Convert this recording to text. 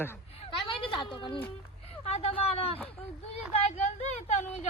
काय माहिती जातो का नाही. आता मला तुझी सायकल दे तनुजा.